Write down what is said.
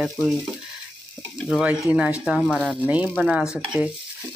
कोई रवायती नाश्ता हमारा नहीं बना सकते।